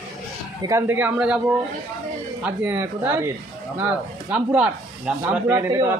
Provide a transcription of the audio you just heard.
এখান থেকে আমরা যাব আজ কোথায় না, রামপুরহাট। রামপুরহাট থেকে।